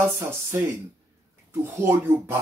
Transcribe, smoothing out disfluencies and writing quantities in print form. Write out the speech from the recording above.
Are saying to hold you back.